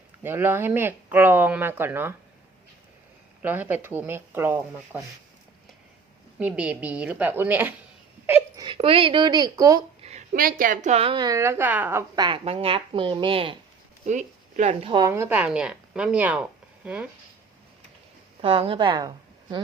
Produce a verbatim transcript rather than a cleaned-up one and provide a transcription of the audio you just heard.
เดี๋ยวรอให้แม่กรองมาก่อนเนาะ รอให้ปลาทูแม่กรองมาก่อน มีเบบีหรือเปล่าอุ้ยเนี่ย อุ้ยดูดิกุ๊ก แม่จับท้องมันแล้วก็เอาปากมางับมือแม่ อุ้ยหล่อนท้องหรือเปล่าเนี่ยมะเหมี่ยวฮะ ท้องหรือเปล่า